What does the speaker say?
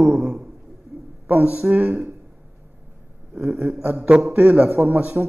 Penser, adopter la formation.